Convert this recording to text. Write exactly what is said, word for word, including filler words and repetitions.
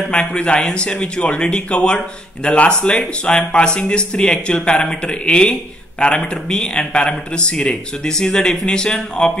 Macro is I N C R, which we already covered in the last slide. So I am passing these three actual parameter A, parameter B and parameter C reg. So this is the definition of